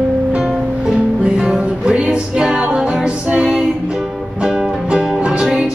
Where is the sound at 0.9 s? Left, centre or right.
Centre.